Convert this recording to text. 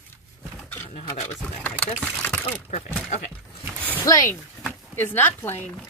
I don't know how that was in there like this. Oh, perfect. Okay. Plain is not plain.